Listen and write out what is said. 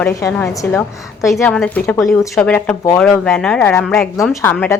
Decoration হয়েছিল। তো এই যে আমাদের পিঠেপুলি উৎসবের একটা বড় ব্যানার, আর আমরা একদম সামনেটা।